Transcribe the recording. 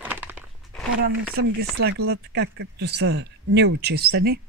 По-рано съм ги слагала така, както са неочистени.